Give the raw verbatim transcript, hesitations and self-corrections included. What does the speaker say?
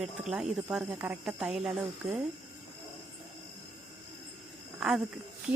எடுத்துக்கலாம். இது பாருங்கள், கரெக்டாக தையல் அளவுக்கு. அதுக்கு.